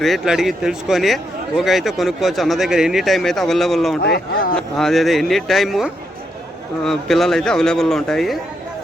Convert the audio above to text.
రేట్లు అడిగి తెలుసుకొని ఓకే అయితే కొనుక్కోవచ్చు. అన్న దగ్గర ఎనీ టైం అయితే అవైలబుల్లో ఉంటాయి. అదే ఎనీ టైము పిల్లలు అయితే అవైలబుల్లో ఉంటాయి.